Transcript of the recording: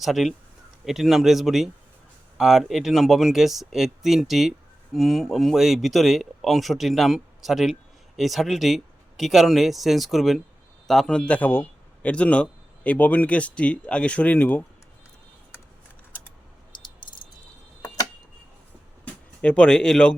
Shuttle, এটির নাম রেসবডি, আর এটির নাম ববিন কেস। এই তিনটি এই ভিতরে অংশটির নাম শাটিল। এই শাটিলটি কী কারণে চেঞ্জ করবেন তা আপনাদের দেখাবো। এর জন্য এই ববিন কেসটি আগে সরিয়ে নিব। এরপরে এই লক।